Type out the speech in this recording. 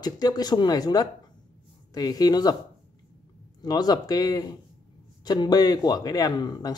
Trực tiếp cái xung này xuống đất thì khi nó dập cái chân B của cái đèn đằng.